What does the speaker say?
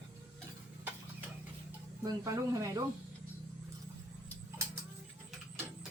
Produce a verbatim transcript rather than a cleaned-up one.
เบิ่งปลาลุงให้แม่ดู